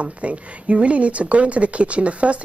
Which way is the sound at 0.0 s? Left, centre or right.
Right.